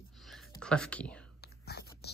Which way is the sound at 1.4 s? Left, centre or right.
Left.